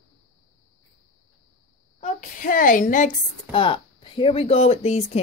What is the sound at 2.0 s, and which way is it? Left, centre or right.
A woman's voice, left.